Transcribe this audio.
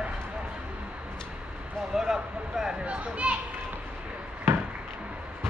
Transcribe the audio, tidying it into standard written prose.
Come on, load up, put it back here. Let's go.